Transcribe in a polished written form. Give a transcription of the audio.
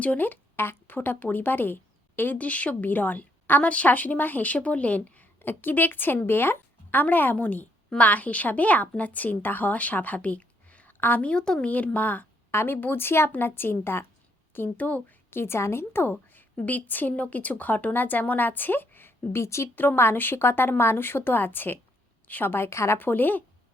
জনের এক ফোঁটা পরিবারে এই দৃশ্য বিরল। আমার শাশুড়ি মা হেসে বললেন, কি দেখছেন বেয়ান? আমরা এমনই। মা হিসাবে আপনার চিন্তা হওয়া স্বাভাবিক। আমিও তো মেয়ের মা, আমি বুঝি আপনার চিন্তা। কিন্তু কি জানেন তো, বিচ্ছিন্ন কিছু ঘটনা যেমন আছে, বিচিত্র মানসিকতার মানুষও তো আছে। সবাই খারাপ হলে।